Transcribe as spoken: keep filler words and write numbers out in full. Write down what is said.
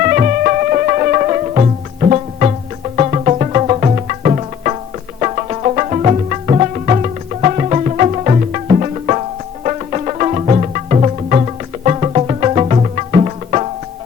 (no speech)